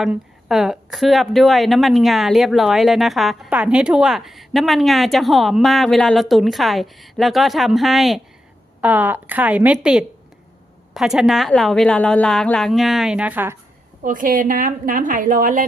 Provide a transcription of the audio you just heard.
เคลือบด้วยน้ำมันงาเรียบร้อยแล้วนะคะ ปั่นให้ทั่ว น้ำมันงาจะหอมมากเวลาเราตุ๋นไข่ แล้วก็ทำให้ ไข่ไม่ติด ภาชนะเราเวลาเราล้างล้างง่ายนะคะ โอเคน้ำหายร้อนแล้ว